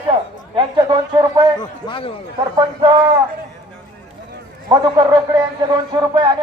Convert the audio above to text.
यांचे 200 रुपये, सरपंच मधुकर रोकडे यांचे 200 रुपये आणि.